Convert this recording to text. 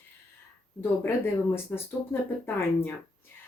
Добре, дивимось наступне питання.